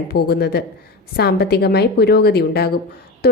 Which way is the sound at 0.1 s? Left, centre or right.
Left.